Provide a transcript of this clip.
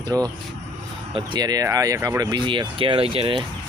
મિત્રો, અત્યારે આ એક આપણે બીજી એક કેળ અત્યારે.